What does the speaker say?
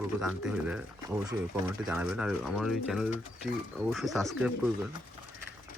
জানতে হলে অবশ্যই কমেন্টে জানাবেন, আর আমার এই চ্যানেলটি অবশ্যই সাবস্ক্রাইব করবেন।